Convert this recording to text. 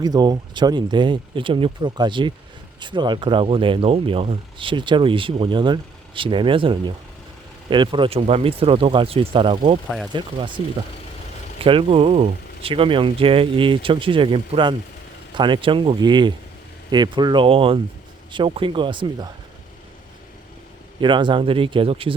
기도 전인데 1.6%까지 추락할 거라고 내놓으면 실제로 25년을 지내면서는요, 1% 중반 밑으로도 갈 수 있다라고 봐야 될 것 같습니다. 결국 지금 현재 이 정치적인 불안 탄핵 정국이 불러온 쇼크인 것 같습니다. 이러한 상황들이 계속 지속.